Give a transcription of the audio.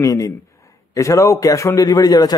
নিয়ে নিন। এছাড়াও cash on delivery যারা।